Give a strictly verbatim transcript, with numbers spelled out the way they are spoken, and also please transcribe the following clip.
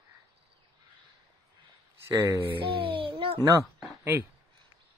せーの。はい。